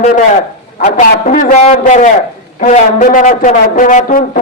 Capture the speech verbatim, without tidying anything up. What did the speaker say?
आहे. आता आपली जबाबदारी आहे की आंदोलनाच्या माध्यमातून.